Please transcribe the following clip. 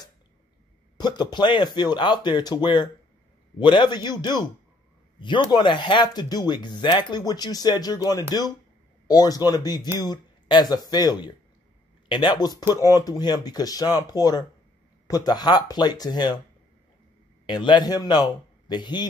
Put the playing field out there to where whatever you do, you're going to have to do exactly what you said you're going to do, or it's going to be viewed as a failure. And that was put on through him because Shawn Porter put the hot plate to him and let him know that he